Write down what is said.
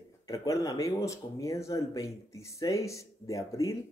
Recuerden, amigos, comienza el 26 de abril.